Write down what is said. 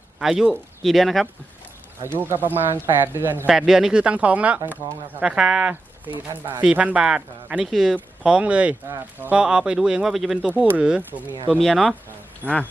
อายุกี่เดือนนะครับ อายุก็ประมาณ 8 เดือนครับ 8 เดือนนี่คือตั้งท้องแล้ว ตั้งท้องแล้วครับ ราคา 4,000 บาท 4,000 บาท ครับ อันนี้คือท้องเลย ครับ ก็เอาไปดูเองว่าจะเป็นตัวผู้หรือ ตัวเมีย ตัวเมียเนาะ ครับ อ่ะ